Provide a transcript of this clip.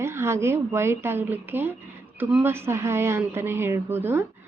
ಹಾಗೆ ವೈಟ್ ಆಗಲಿಕ್ಕೆ ತುಂಬ ಸಹಾಯ ಅಂತಲೇ ಹೇಳ್ಬೋದು.